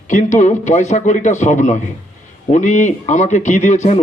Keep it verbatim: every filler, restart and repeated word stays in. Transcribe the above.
কিন্তু পয়সা কড়িটা সব নয়। উনি আমাকে কি দিয়েছেন?